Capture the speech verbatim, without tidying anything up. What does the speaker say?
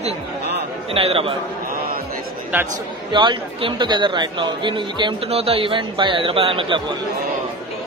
In Hyderabad. Ah, nice, nice. That's we all came together right now. We, we came to know the event by Hyderabad Anime Club only. Oh.